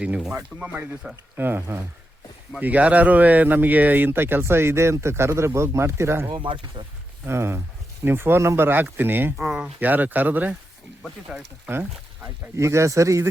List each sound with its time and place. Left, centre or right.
0.0 s speech: centre
1.4 s speech: right
2.6 s speech: right
6.8 s speech: right
7.3 s speech: right
9.4 s speech: centre
9.8 s speech: right
11.3 s speech: centre
11.7 s speech: right
12.5 s speech: right